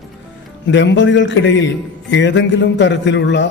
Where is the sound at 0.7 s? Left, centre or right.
Left.